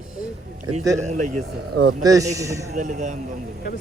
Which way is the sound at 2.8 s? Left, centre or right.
Right.